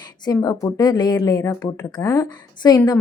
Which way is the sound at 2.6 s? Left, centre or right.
Left.